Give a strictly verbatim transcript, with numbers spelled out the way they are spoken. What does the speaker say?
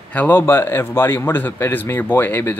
Hello everybody, and what is up? It is me, your boy eight bit.